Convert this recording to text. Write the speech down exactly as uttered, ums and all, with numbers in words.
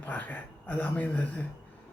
அது அமைந்தது.